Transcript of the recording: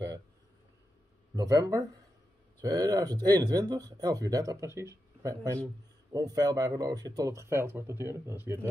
November 2021, 11:30 precies. Mijn onfeilbaar horloge, tot het geveild wordt natuurlijk. Dan is het weer.